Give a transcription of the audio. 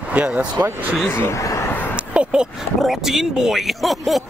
Yeah, that's quite cheesy. Protein boy!